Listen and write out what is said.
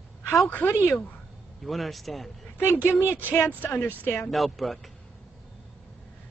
How could you? You won't understand. Then give me a chance to understand. No, Brooke.